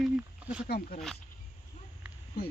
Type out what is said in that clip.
कसं काम करायचं? होय.